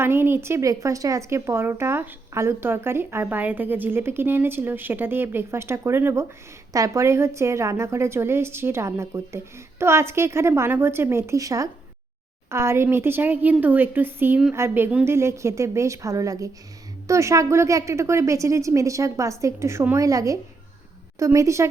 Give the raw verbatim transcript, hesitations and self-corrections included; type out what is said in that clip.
বানিয়ে নিচ্ছি। ব্রেকফাস্টে আজকে পরোটা, আলুর তরকারি আর বাইরে থেকে জিলেপি কিনে এনেছিল, সেটা দিয়ে ব্রেকফাস্টটা করে নেব। তারপরে হচ্ছে রান্নাঘরে চলে এসেছি রান্না করতে। তো আজকে এখানে বানাবো হচ্ছে মেথি শাক। আর এই মেথি শাকে কিন্তু একটু সিম আর বেগুন দিলে খেতে বেশ ভালো লাগে। তো শাকগুলোকে একটা একটা করে বেছে নিচ্ছি। মেথি শাক বাছতে একটু সময় লাগে। তো মেথি শাক।